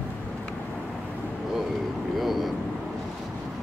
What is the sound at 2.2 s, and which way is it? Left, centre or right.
Vehicle, centre.